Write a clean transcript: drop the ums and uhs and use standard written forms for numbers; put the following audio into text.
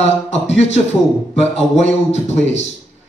A beautiful but a wild place.